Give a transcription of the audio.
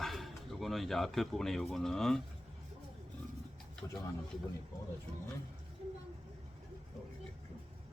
요거는 이제 앞에 부분에 요거는 고정하는 부분이고 나중에.